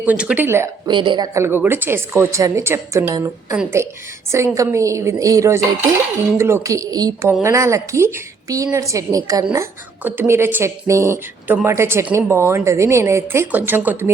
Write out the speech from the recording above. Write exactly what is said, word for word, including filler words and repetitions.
కొంచెం ఇలా వేరే రకాలుగా కూడా చేసుకోవచ్చు అని చెప్తున్నాను, అంతే. సో ఇంకా మీ ఈరోజైతే ఇందులోకి ఈ పొంగనాలకి పీనట్ చట్నీ కన్నా కొత్తిమీర చట్నీ, టొమాటో చట్నీ బాగుంటుంది. నేనైతే కొంచెం కొత్తిమీర.